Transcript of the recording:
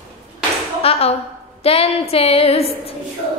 Uh-oh. Dentist.